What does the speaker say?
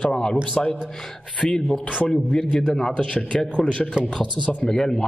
طبعا على ال website في ال portfolio كبير جدا، عدد شركات، كل شركة متخصصة في مجال معين.